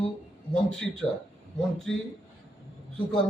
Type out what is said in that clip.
মন্ত্রীটা, Mantri Sukumar.